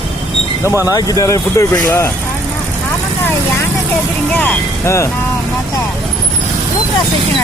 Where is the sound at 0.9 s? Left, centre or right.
Left.